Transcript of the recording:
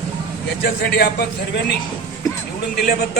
याच्यासाठी आपण सर्वांनी निवडून दिल्याबद्दल.